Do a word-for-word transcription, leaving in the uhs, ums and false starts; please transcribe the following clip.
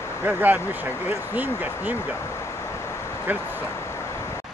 Га, Миша, сним га, сним га. Krca.